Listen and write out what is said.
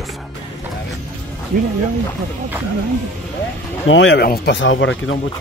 Mira, ya. No, ya habíamos pasado por aquí, don Bocho.